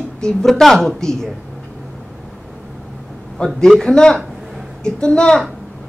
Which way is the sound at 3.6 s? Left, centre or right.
Centre.